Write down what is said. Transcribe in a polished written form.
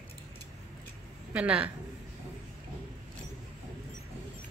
Mana?